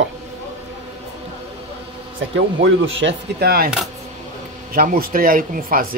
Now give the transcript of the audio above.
Isso aqui é o molho do chefe que tá... Já mostrei aí como fazer.